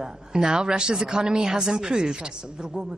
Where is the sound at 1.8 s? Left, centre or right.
Right.